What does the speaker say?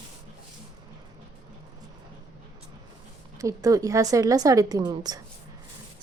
इथं ह्या साईडला 3.5 इंच.